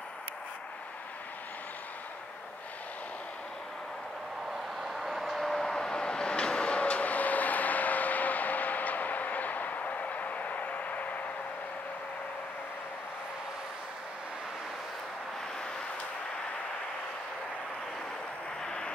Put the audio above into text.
(no speech)